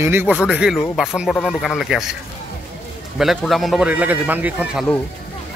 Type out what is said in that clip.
Unique বস্তু দেখিলোঁ, বাচন বৰ্তনৰ দোকানলৈকে আছে। বেলেগ পূজা মণ্ডপত এতিয়ালৈকে যিমানকেইখন চালোঁ।